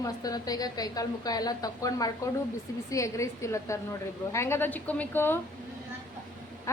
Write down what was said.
ಮಸ್ತನತ್ತ ಈಗ ಕೈಕಾಲು ಮುಖ ಎಲ್ಲ ತಕ್ಕೊಂಡು ಮಾಡ್ಕೊಂಡು ಬಿಸಿ ಬಿಸಿ ಎಗ್ ರೈಸ್ ತಿಲ್ಲತ್ತಾರ ನೋಡ್ರಿ ಇಬ್ರು. ಹೆಂಗದ ಚಿಕ್ಕು ಮಿಕ್ಕು?